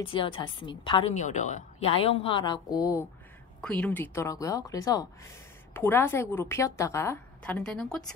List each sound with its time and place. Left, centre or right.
0.0 s a woman's voice: centre